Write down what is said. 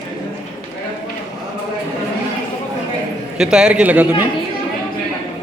हे तयार केलं का तुम्ही?